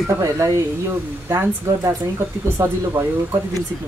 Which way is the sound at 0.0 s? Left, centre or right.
Right.